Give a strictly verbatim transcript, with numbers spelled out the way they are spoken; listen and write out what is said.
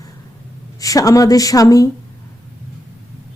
আমাদের স্বামী।